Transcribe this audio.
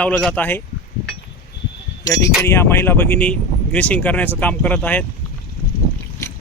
लावलं जात आहे. या ठिकाणी या महिला भगिनी ग्रीसिंग करण्याचं काम करत आहेत.